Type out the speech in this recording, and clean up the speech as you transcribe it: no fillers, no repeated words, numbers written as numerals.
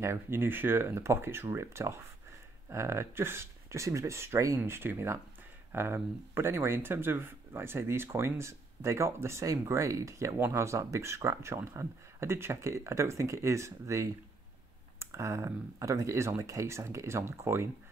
Your new shirt and the pockets ripped off. Just seems a bit strange to me, that. But anyway, in terms of, like I say, these coins, they got the same grade, yet one has that big scratch on. And I did check it. I don't think it is on the case. I think it is on the coin.